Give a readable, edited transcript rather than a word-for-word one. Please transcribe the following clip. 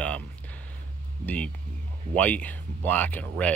The white, black, and red.